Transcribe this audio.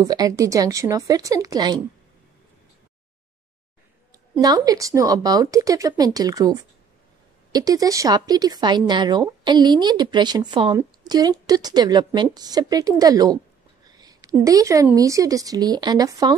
At the junction of its incline. Now let's know about the developmental groove. It is a sharply defined narrow and linear depression formed during tooth development separating the lobe. They run mesiodistally and are found